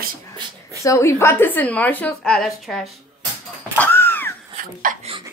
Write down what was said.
So we bought this in Marshalls. Ah, that's trash.